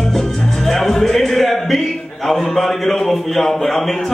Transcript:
That was the end of that beat. I was about to get over for y'all, but I'm in.